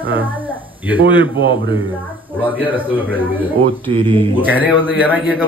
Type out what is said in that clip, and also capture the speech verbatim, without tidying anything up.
हाँ। ये अरे बाप रे, उड़ा दिया रास्ते में खड़े हुए। ओ तेरी। कहने का मतलब ये ना कि अगर।